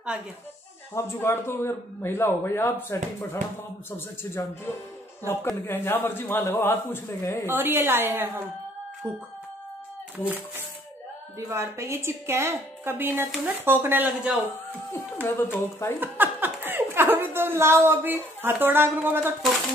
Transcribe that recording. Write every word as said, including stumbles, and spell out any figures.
आ गया। आप जुगाड़ तो यार महिला हो भाई, आप सेटिंग बैठाना तो आप सबसे अच्छे जानती हो। आपका जहाँ मर्जी वहां लगाओ, हाथ पूछने गए। और ये लाए हैं हम हुक, हुक दीवार पे ये चिपके हैं, कभी ना तू ना ठोकने लग जाओ। मैं तो ठोकता ही। कभी तो लाओ अभी हथौड़ा को मैं तो ठोक।